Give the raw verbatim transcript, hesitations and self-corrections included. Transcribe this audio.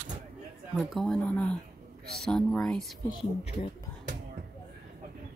We're going on a sunrise fishing trip.